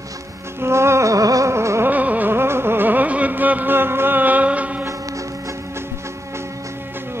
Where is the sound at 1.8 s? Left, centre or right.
Right.